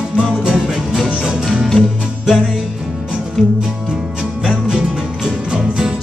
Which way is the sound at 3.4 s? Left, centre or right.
Centre.